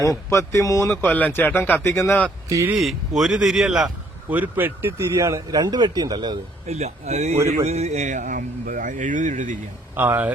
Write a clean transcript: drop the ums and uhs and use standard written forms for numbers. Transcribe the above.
33 കൊല്ലം ചേട്ടൻ കത്തിക്കുന്ന തിരി ഒരു തിരിയല്ല, ഒരു പെട്ടി തിരിയാണ്. രണ്ട് പെട്ടി ഉണ്ടല്ലേ അത്? ഇല്ല, അത് ഒരു 70 രൂപ തിരിയാണ്. ആ.